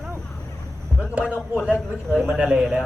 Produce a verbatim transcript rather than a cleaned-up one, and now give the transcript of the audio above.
มึงก็ไม่ต้องพูดแล้วอยู่เฉย มันทะเลแล้ว